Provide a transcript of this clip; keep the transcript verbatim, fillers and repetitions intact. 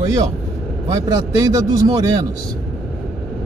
Aí, ó, vai para a Tenda dos Morenos.